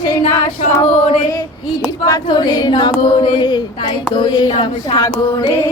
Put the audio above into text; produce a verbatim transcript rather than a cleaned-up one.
না শহরে, ইট পাথরের নগরে, তাই তো এলাম সাগরে।